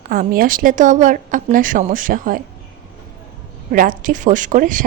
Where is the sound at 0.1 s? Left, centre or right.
Right.